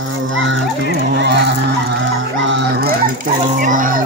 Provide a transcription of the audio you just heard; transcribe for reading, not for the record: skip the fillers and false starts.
Bhagavato arahato.